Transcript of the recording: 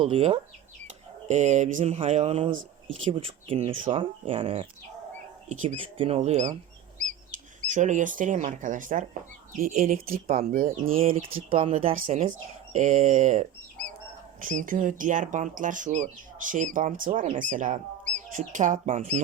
Oluyor. Bizim hayvanımız 2,5 günlü şu an. Yani 2,5 gün oluyor. Şöyle göstereyim arkadaşlar. Bir elektrik bandı. Niye elektrik bandı derseniz çünkü diğer bantlar, şu şey bantı var ya mesela, şu kağıt bantı.